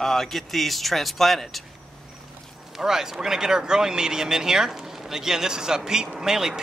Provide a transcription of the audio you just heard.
get these transplanted. All right, so we're going to get our growing medium in here. And again, this is a peat, mainly